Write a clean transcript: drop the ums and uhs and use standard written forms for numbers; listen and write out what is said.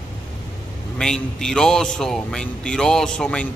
Mentiroso, mentiroso, mentiroso.